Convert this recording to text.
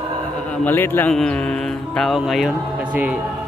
Maliit lang tao ngayon kasi.